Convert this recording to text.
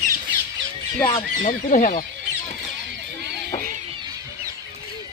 લે, આ નમતું નહીં હેરો.